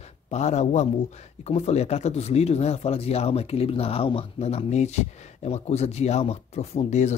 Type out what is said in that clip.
Para o amor. E como eu falei, a carta dos lírios, né? Ela fala de alma, equilíbrio na alma, na mente, é uma coisa de alma, profundeza.